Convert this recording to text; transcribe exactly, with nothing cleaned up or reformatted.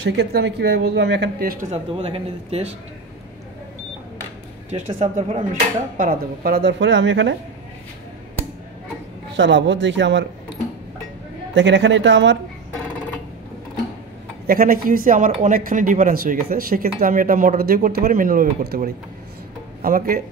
সেক্ষেত্রে আমি কীভাবে বলবো, আমি এখানে টেস্টে চাপ দেবো। দেখেন এই টেস্ট, টেস্টে চাপ দেওয়ার পরে আমি মেশিনটা পাড়া দেবো। পাড়া দেওয়ার পরে আমি এখানে চালাবো, দেখি আমার, দেখেন এখানে এটা আমার এখানে কি হয়েছে, আমার অনেকখানি ডিফারেন্স হয়ে গেছে। সেক্ষেত্রে আমি এটা মোটর দিয়েও করতে পারি, ম্যানুয়ালভাবে করতে পারি। আমাকে।